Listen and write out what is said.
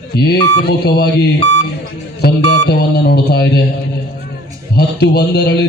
ಏಕಮುಖವಾಗಿ ಪಂದ್ಯಾಟವನ್ನು ನೋಡ್ತಾ ಇದೆ. 10-1ರಲ್ಲಿ.